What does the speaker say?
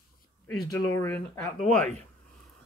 Is DeLorean out the way?